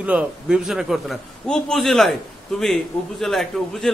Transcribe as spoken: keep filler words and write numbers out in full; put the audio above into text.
বিবেচনা করতে না। উপজেলায় তুমি উপজেলা একটা উপজেলা।